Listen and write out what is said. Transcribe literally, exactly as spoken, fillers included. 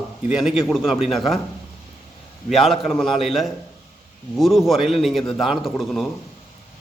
இது என்றைக்கு கொடுக்கணும் அப்படின்னாக்கா, வியாழக்கிழமை நாளையில் குரு ஹோரையில் நீங்கள் இந்த தானத்தை கொடுக்கணும்.